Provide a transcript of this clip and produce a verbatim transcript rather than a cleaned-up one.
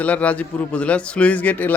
জেলার রাজীবপুর উপজেলার sluice gate.